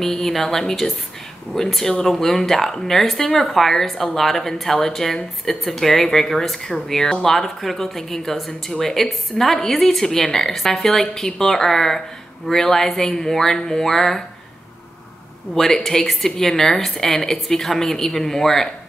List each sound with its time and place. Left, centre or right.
0.0 s speech: centre
15.5 s speech: centre